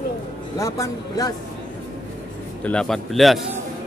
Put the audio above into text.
18. 18.